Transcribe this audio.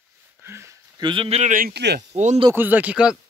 Gözün biri renkli. 19 dakika.